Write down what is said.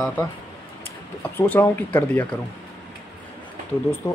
था, तो अब सोच रहा हूँ कि कर दिया करूँ। तो दोस्तों।